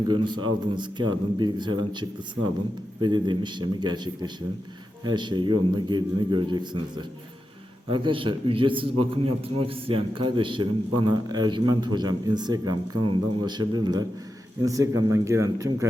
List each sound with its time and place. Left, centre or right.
0.1 s a man's voice: centre